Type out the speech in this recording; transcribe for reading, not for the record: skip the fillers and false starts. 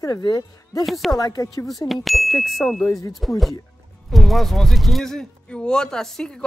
Inscrever, deixa o seu like e ativa o sininho, que aqui são 2 vídeos por dia. Um às 11h15 e o outro às 5h40.